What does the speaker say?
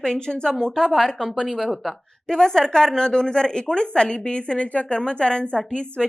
पेन्शनचा मोठा भार कंपनीवर होता. तेव्हा सरकारनं 2019 साली बीएसएनएलच्या कर्मचाऱ्यांसाठी.